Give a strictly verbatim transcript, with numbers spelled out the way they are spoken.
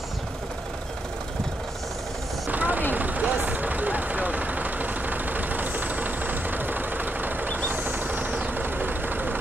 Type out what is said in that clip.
Yes.